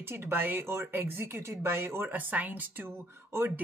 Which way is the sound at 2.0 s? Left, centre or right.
Right.